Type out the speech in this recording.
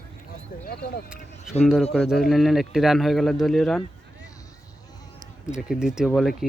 সুন্দর করে ধরে নিলেন, একটি রান হয়ে গেল দলীয় রান। দেখি দ্বিতীয় বলে কি।